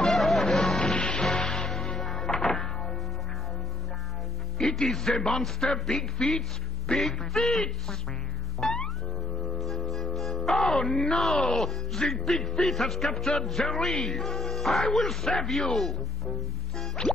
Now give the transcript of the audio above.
It is the monster Big Feet's Big Feets! Oh no! The Big Feet has captured Jerry! I will save you!